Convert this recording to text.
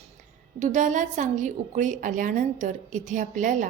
दुधाला चांगली उकळी आल्यानंतर इथे आपल्याला